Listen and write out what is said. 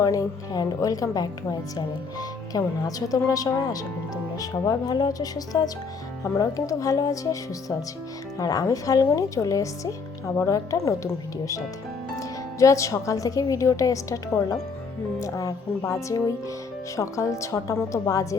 Morning and welcome back to my channel. কেমন আছো তোমরা সবাই? আশা করি তোমরা সবাই ভালো আছো, সুস্থ আছো। আমরাও কিন্তু ভালো আছি আর সুস্থ আছি। আর আমি ফাল্গুনি চলে এসেছি আবারও একটা নতুন ভিডিওর সাথে। যে আজ সকাল থেকে ভিডিওটা স্টার্ট করলাম, আর এখন বাজে ওই সকাল 6টা মতো বাজে।